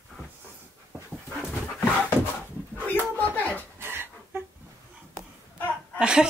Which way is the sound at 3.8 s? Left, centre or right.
Right.